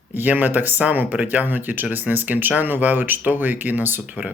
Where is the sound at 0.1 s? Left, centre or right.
Right.